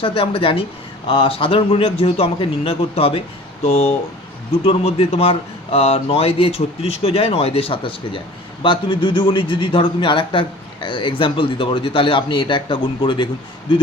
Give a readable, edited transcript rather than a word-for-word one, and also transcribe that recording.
সাথে আমরা জানি সাধারণ গুণনীয়ক যেহেতু আমাকে নির্ণয় করতে হবে, তো দুটোর মধ্যে তোমার 9 দিয়ে 36কে যায়, 9 দিয়ে 27কে যায়। বা তুমি দুই দুগুণই যদি ধরো তুমি আর একটা এক্সাম্পল দিতে পারো যে তাহলে আপনি এটা একটা গুণ করে দেখুন, দুই।